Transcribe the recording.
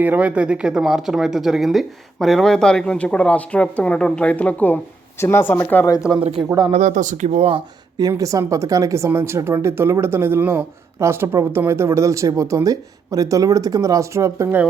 20 తేదీకి అయితే మార్చడం అయితే జరిగింది. మరి 20 తారీఖు నుంచి కూడా రాష్ట్ర వ్యాప్తంగా ఉన్నటువంటి రైతులకు, చిన్న సన్నకారు రైతులందరికీ కూడా అన్నదాత సుఖీభవ పిఎం కిసాన్ పథకానికి సంబంధించినటువంటి తొలి విడత నిధులను రాష్ట్ర ప్రభుత్వం అయితే విడుదల చేయబోతోంది. మరి తొలి విడత కింద రాష్ట్ర వ్యాప్తంగా